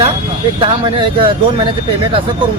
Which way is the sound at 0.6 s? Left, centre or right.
Right.